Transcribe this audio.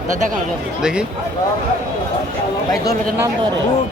দেখি। ভাই দলের নাম ধরে।